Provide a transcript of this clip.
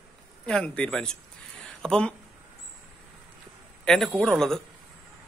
ഞാൻ തീരുമാനിച്ചു. അപ്പം എന്റെ കൂടെ ഉള്ളത്